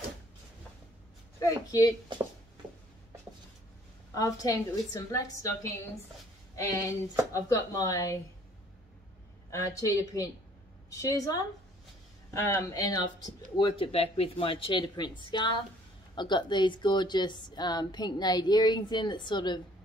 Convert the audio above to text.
Very cute. I've teamed it with some black stockings, and I've got my cheetah print shoes on, and I've worked it back with my cheetah print scarf. I've got these gorgeous pink nade earrings in that sort of